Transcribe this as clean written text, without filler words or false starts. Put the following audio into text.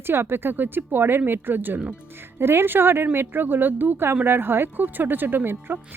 অপেক্ষা করছি পরের মেট্রোর জন্য। রেন শহরের মেট্রোগুলো দু কামরার হয়, খুব ছোট ছোট মেট্রো।